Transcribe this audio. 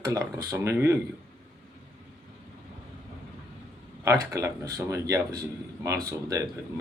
કલાકનો સમય વયો ગયો. 8 કલાકનો સમય ગયા પછી માણસો બધા.